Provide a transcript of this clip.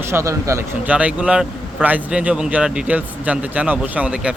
অসাধারণ কালেকশন। যারা এগুলার প্রাইস রেঞ্জ এবং যারা ডিটেলস জানতে চান, অবশ্যই আমাদের।